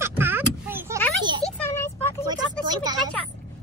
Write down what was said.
Now my seat's not in the right spot because you dropped the stupid ketchup.